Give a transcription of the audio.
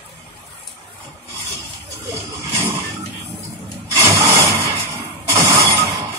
(no speech)